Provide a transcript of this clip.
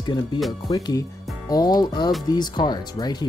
Gonna be a quickie. All of these cards right here.